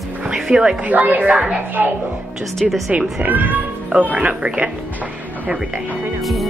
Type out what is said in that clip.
I feel like I literally just do the same thing over and over again every day. I know.